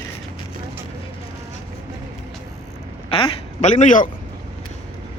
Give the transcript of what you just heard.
Ah, balik New York.